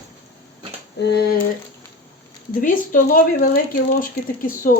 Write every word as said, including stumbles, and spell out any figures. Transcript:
Е, Дві столові великі ложки такі солі.